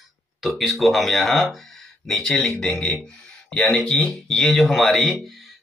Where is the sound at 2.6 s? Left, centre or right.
Centre.